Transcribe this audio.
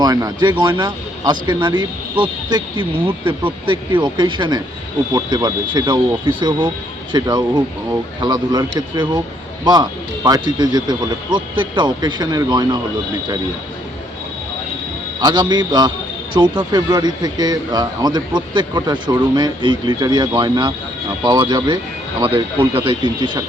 গয়না, যে গয়না আজকের নারী প্রত্যেকটি মুহূর্তে প্রত্যেকটি অকেশনে ও পড়তে পারবে, সেটা ও অফিসে হোক, সেটা ও খেলাধুলার ক্ষেত্রে হোক বা পার্টিতে যেতে হলে, প্রত্যেকটা অকেশনের গয়না হলো গ্লিটারিয়া। আগামী 4 ফেব্রুয়ারি থেকে আমাদের প্রত্যেক কটা শোরুমে এই গ্লিটারিয়া গয়না পাওয়া যাবে। আমাদের কলকাতায় 3টি শাখা।